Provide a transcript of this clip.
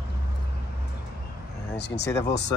As you can see, they've also